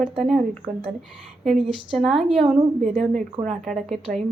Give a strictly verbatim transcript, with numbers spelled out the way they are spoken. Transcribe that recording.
ಬರ್ತಾನೆ, ಅವ್ನು ಇಟ್ಕೊತಾನೆ. ನೋಡಿ ಎಷ್ಟು ಚೆನ್ನಾಗಿ ಅವನು ಬೇರೆಯವ್ರನ್ನ ಇಟ್ಕೊಂಡು ಆಟ ಆಡೋಕ್ಕೆ ಟ್ರೈ.